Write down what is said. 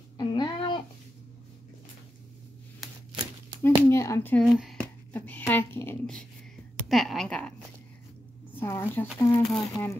And now we can get onto the package that I got. So I'm just gonna go ahead.